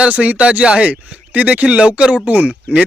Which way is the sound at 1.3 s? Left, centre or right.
Right.